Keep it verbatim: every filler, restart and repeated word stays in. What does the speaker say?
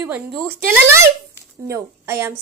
And you're still alive? No, I am.